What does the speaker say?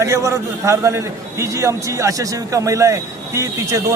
जागेवर ठार झालेले. ही जी आमची आशा सेविका महिला आहे, ती तिचे दोन.